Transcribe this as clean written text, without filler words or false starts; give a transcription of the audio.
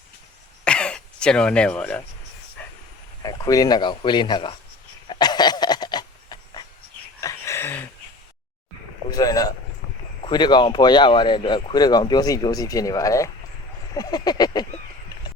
ကျွန်တော်နဲ့ပေါ့နော်ခွေးလေးနှစ်ကောင်ခွေးလေးနှစ်ကောင်ခုဆိုရင်တော့ခွေးတစ်ကောင်အဖော်ရသွားတဲ့အတွက်ခွေးတစ်ကောင်ပြုံးစီပြုံးစီဖြစ်နေပါတယ်။